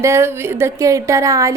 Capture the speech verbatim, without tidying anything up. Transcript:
ഇതൊക്കെ ആയിട്ട് ആ.